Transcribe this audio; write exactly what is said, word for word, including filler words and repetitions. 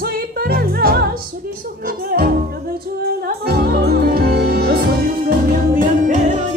Soy para el lazo y sus caderas bello el amor. Yo soy un gorrión viajero.